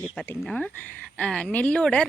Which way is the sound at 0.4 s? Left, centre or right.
Centre.